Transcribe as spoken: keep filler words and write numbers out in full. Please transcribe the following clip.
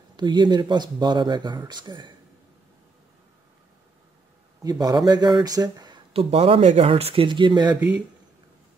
तो ये मेरे पास बारह मेगाहर्ट्ज़ का है, ये बारह मेगाहर्ट्ज़ है। तो बारह मेगाहर्ट्ज़ के लिए मैं अभी।